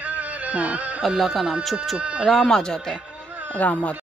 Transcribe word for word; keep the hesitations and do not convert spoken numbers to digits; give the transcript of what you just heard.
हाँ, अल्लाह का नाम, चुप चुप, आराम आ जाता है, आराम आता।